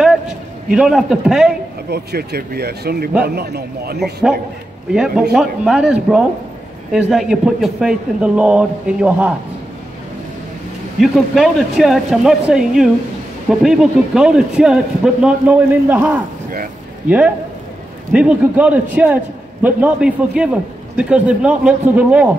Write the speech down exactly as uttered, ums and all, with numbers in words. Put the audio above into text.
Church. You don't have to pay. I go to church every uh, Sunday, but But not no more. I used to what, do. Yeah, but what matters, bro, is that you put your faith in the Lord in your heart. You could go to church, I'm not saying you, but people could go to church but not know Him in the heart. Yeah. Yeah? People could go to church but not be forgiven because they've not looked to the Lord.